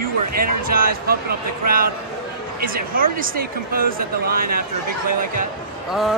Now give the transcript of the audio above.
You were energized, pumping up the crowd. Is it hard to stay composed at the line after a big play like that?